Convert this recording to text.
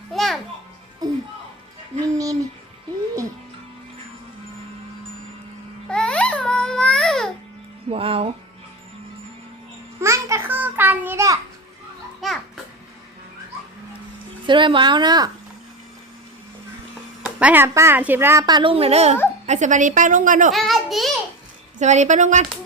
น้ำ นี่ นี่ นี่ เอ้ย มา บ่เอา มันก็คือกันนี่แหละ เนี่ย สวยบ่เอาเนาะ ไปหาป้า สิลาป้าลุงเลยเด้อ อ่ะ สวัสดีป้าลุงก่อนลูก สวัสดี สวัสดีป้าลุงก่อน